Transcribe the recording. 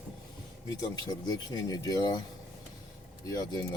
Witam serdecznie, niedziela. Jadę na